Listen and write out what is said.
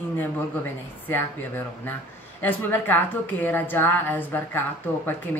In Borgo Venezia, qui a Verona. È un supermercato che era già sbarcato qualche